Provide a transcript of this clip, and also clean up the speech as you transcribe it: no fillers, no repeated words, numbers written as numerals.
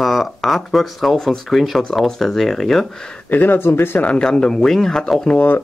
Paar Artworks drauf und Screenshots aus der Serie. Erinnert so ein bisschen an Gundam Wing, hat auch nur